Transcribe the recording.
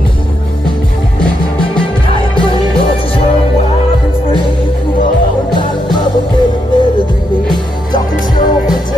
Now you put horses run wild and free, and blowing by the mother better than me. Talking snow for.